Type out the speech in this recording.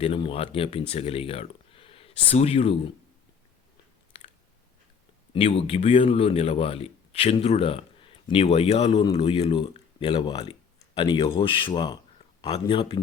దినము ఆజ్ఞాపించగలిగాడు. సూర్యుడు నీవు గిబియోనులో నిలవాలి, చంద్రుడా నీవు అయ్యాలోను లోయలో నిలవాలి అని యెహోషువ.